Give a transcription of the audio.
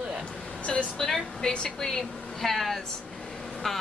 So the splitter basically has